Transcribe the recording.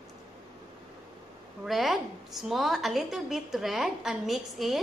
Red, small, a little bit red, and mix in.